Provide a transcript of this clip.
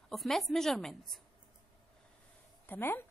of mass measurement. تمام.